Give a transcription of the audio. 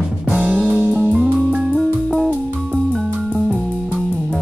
(no speech)